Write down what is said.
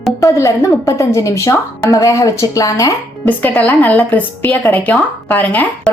30ல இருந்து 35 நிமிஷம் நம்ம வேக வச்சுக்கலாங்க. பிஸ்கட் எல்லாம் நல்லா கிறிஸ்பியா கிடைக்கும். பாருங்க.